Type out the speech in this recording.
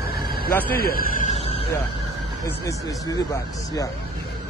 We are still here. Yeah, it's really bad. Yeah.